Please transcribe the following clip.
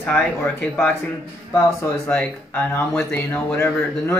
Thai or a kickboxing bout, so it's like, I know I'm with it, you know, whatever. The new